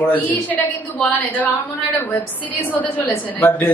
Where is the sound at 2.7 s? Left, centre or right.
Centre.